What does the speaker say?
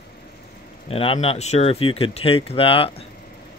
And I'm not sure if you could take that.